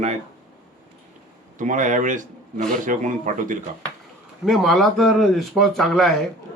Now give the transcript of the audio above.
आहेत. तुम्हाला यावेळेस नगरसेवक म्हणून पाठवतील का? नाही, मला तर रिस्पॉन्स चांगला आहे.